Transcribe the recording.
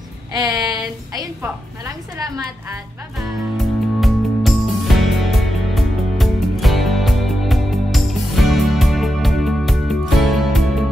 And ayun po, maraming salamat at bye-bye!